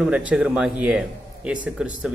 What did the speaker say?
இரட்சகருமாகிய இயேசு கிறிஸ்துவின்.